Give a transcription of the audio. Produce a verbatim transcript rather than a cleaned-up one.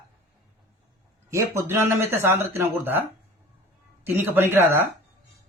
ఏ పొద్దున అన్నం అయితే సాయంత్రం తినకూడదా? తినిక పనికిరాదా?